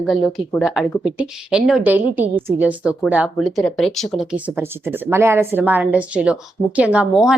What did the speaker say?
రంగంలోకి కూడా అడుగుపెట్టి ఎన్నో daily TV serials తో కూడా బుల్లితెర ప్రేక్షకులకి సుపరిచితులు. మలయాళ సినిమా ఇండస్ట్రీలో ముఖ్యంగా మోహన్